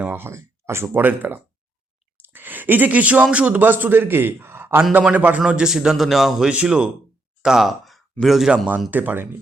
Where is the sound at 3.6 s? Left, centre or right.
Right.